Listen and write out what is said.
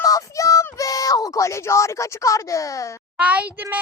Mafyam ve o kaleci harika çıkardı. Haydi.